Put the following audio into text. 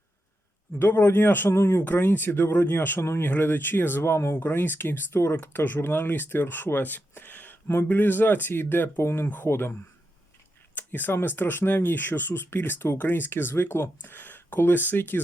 Доброго дня, шановні українці, доброго дня, шановні глядачі. З вами український історик та журналіст Ігор Швець. Мобілізація йде повним ходом. І саме страшне в ній, що суспільство українське звикло, коли ситі.